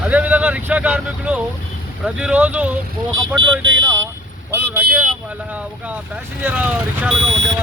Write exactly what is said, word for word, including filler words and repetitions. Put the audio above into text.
అదేవిధంగా రిక్షా కార్మికులు ప్రతిరోజు ఒకప్పట్లో అయితే వాళ్ళు రగే వాళ్ళ ఒక ప్యాసింజర్ రిక్షాలుగా ఉండేవాళ్ళు.